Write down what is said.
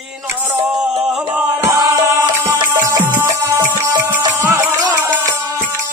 ନରବରା।